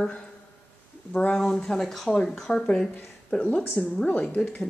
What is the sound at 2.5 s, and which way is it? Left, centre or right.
A woman's voice, left.